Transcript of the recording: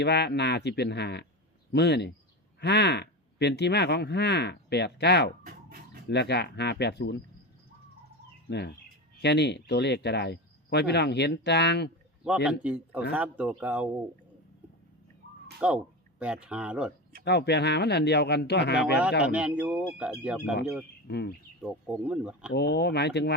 ว่าน่าสิเป็นห้า มือนี่ ห้า เป็นที่มาของ 589 แล้วก็ 580 นะ แค่นี้ตัวเลขก็ได้ ขอให้พี่น้องเห็นต่าง ว่ากันสิเอาสามตัวก็เอา 985 โลด 985 มันอันเดียวกันตัว 589 ก็แม่นอยู่ ก็เดียวกันอยู่ ตัวโกงมันวะ โอ้ หมายถึงว่า